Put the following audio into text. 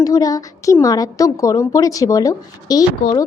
বন্ধুরা, কি মারাত্মক গরম পড়েছে বলো। এই গরম।